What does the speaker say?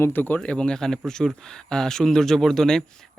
মুগ্ধকর এবং এখানে প্রচুর সৌন্দর্য বর্ধনে।